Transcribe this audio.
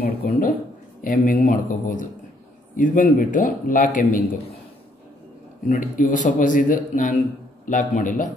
ಮಾಡಿಕೊಂಡು ಎಮ್ಮಿಂಗ್ ಮಾಡ್ಕೋಬೋದು. ಇದು ಬಂದುಬಿಟ್ಟು ಲಾಕ್ ಎಮ್ಮಿಂಗು ನೋಡಿ. ಇವಾಗ ಸಪೋಸ್ ಇದು ನಾನು ಲಾಕ್ ಮಾಡಿಲ್ಲ.